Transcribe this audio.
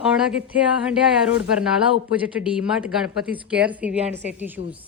آؤنا کتھے آ؟ ہنڈیایا road Barnala, opposite D mart, Ganpati square, CV and Sethi shoes.